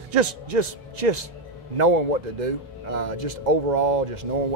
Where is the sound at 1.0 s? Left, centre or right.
Right.